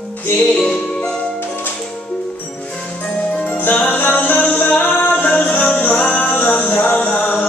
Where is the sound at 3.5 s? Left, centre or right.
Left.